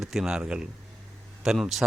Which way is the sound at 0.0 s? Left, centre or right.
Centre.